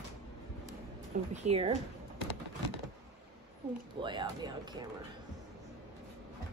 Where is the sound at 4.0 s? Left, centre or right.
Centre.